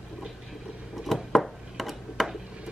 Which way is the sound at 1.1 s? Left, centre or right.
Centre.